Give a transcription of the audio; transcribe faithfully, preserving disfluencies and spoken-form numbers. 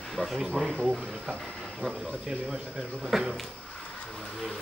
Baš Mi smo mi povukli, jel tako? Sad cijeli ovaj šta kaže župan dio.